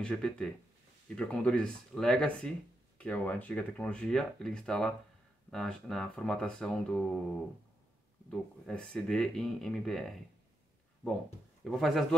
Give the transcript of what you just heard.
GPT. E para computadores Legacy, que é a antiga tecnologia, ele instala na formatação do SCD em MBR. Bom, eu vou fazer as duas.